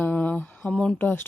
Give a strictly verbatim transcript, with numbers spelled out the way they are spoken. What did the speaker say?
Amount ಅಷ್ಟು.